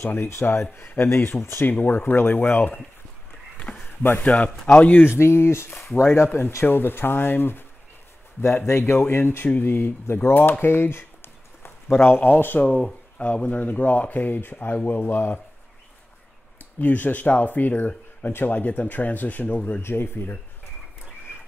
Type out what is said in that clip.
On each side, and these seem to work really well. But I'll use these right up until the time that they go into the growout cage. But I'll also, when they're in the growout cage, I will use this style feeder until I get them transitioned over to a J feeder.